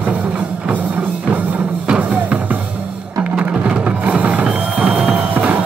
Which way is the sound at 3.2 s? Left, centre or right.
Right.